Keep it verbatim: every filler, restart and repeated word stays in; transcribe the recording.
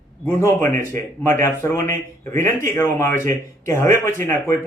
ગુનો બને છે. માટે આપ સર્વોને વિનંતી કરવામાં આવે છે કે હવે પછીના કોઈ.